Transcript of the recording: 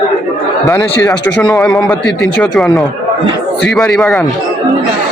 ধানের শীষ 809, মোমবাতি 354। শ্রীবাড়ি বাগান।